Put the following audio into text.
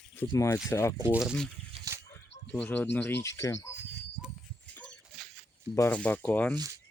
Тут мається акорн, теж однорічки. Барбакан.